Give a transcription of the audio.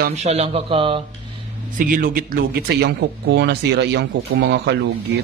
Siya lang kaka sige lugit-lugit sa iyang kuko, nasira iyang kuko, mga kalugit.